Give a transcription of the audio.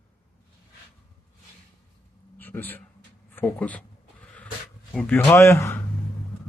Щось фокус убігає.